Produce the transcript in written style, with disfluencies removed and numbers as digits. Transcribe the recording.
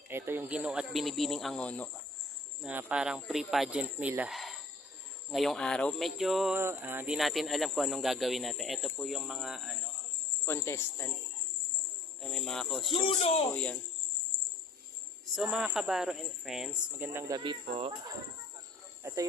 Ito yung Ginoo at Binibining Angono na parang pre-pageant nila ngayong araw. Medyo di natin alam kung anong gagawin natin. Ito po yung mga contestant. Ay, may mga costumes po yan. So mga kabaro and friends, magandang gabi po. Ito.